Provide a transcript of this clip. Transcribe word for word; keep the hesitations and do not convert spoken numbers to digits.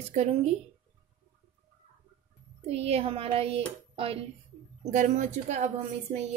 करूँगी। तो ये हमारा ये ऑयल गर्म हो चुका। अब हम इसमें ये।